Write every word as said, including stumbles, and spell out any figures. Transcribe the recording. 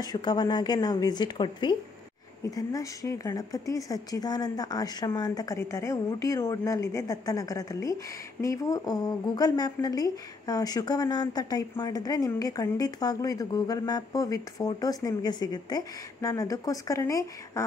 ಶುಕವನಾಗೆ ನಾವು ವಿಸಿಟ್ ಕೊಟ್ವಿ. ಇದನ್ನು ಶ್ರೀ ಗಣಪತಿ ಸಚ್ಚಿದಾನಂದ ಆಶ್ರಮ ಅಂತ ಕರೀತಾರೆ. ಊಟಿ ರೋಡ್ನಲ್ಲಿದೆ, ದತ್ತನಗರದಲ್ಲಿ. ನೀವು ಗೂಗಲ್ ಮ್ಯಾಪ್ನಲ್ಲಿ ಶುಕವನ ಅಂತ ಟೈಪ್ ಮಾಡಿದ್ರೆ ನಿಮಗೆ ಖಂಡಿತವಾಗ್ಲೂ ಇದು Google map with photos ನಿಮಗೆ ಸಿಗುತ್ತೆ. ನಾನು ಅದಕ್ಕೋಸ್ಕರನೇ.